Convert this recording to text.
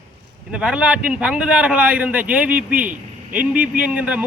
இந்த வரலாற்றின் பங்குதாரர்களாக இருந்த JVP, NPP என்கின்ற